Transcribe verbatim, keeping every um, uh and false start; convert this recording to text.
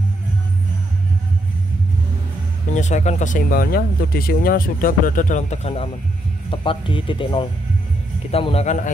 Menyesuaikan keseimbangannya. Untuk D C U-nya sudah berada dalam tegangan aman, tepat di titik nol. Kita menggunakan.